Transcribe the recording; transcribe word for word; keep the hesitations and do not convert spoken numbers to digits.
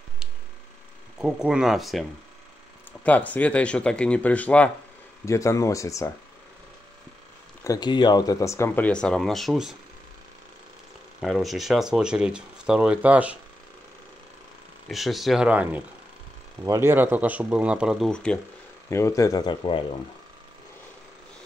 Кукуна всем. Так, Света еще так и не пришла, где-то носится. Как и я вот это с компрессором ношусь. Короче, сейчас очередь второй этаж и шестигранник. Валера только что был на продувке. И вот этот аквариум.